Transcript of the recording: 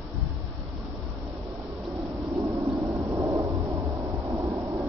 (no speech)